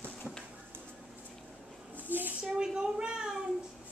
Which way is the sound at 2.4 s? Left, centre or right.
Centre.